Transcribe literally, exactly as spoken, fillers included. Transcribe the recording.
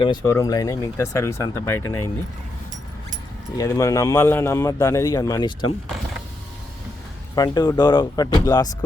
షోరూమ్లో అయినాయి, మిగతా సర్వీస్ అంతా బయటనే అయింది. ఇక అది మనం నమ్మాలన్నా నమ్మద్దా అనేది ఇక మన ఇష్టం. ఫ్రంట్ డోర్ ఒకటి గ్లాస్కు.